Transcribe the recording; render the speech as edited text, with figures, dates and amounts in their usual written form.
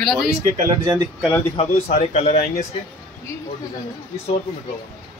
और इसके colour design colour दिखा दो, सारे कलर आएंगे इसके। और डिजाइन ये 100 रुपये मीटर होगा।